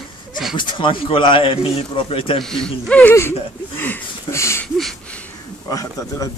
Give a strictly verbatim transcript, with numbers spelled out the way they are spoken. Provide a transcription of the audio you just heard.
Cioè, questa manco la Amy proprio ai tempi migliori. Eh. Guarda, te l'ho.